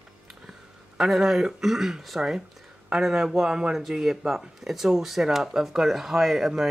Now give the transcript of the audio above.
I don't know, sorry, I don't know what I'm going to do yet, but it's all set up. I've got it high.